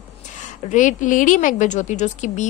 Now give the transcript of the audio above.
lady Macbeth जो थी, जो उसकी